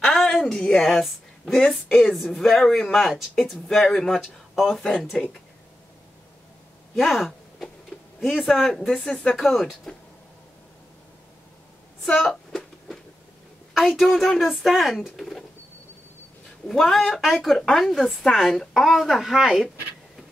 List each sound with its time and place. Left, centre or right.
0.0 s a woman's voice: centre
7.0 s a woman's voice: centre
9.1 s speech: centre
9.4 s a woman's voice: centre
12.0 s a sound: centre
13.7 s a woman's voice: centre
16.6 s a woman's voice: centre